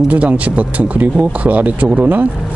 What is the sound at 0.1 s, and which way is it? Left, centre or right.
Speech, right.